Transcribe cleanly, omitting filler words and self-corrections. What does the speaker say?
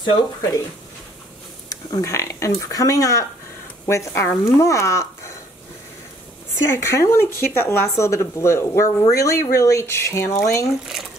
So pretty. Okay, and coming up with our mop, see, I kind of want to keep that last little bit of blue. We're really, really channeling.